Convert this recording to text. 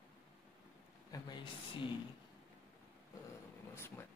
MIC. Memang smart.